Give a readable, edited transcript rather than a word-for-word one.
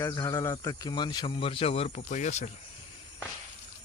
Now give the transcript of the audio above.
या झाडाला आता किमान 100च्या वर पपई असेल.